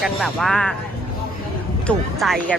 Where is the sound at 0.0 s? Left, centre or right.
Centre.